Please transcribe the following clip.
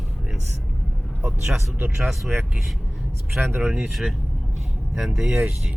Więc od czasu do czasu jakiś sprzęt rolniczy tędy jeździ.